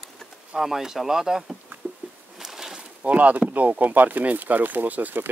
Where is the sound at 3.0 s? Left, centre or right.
Right.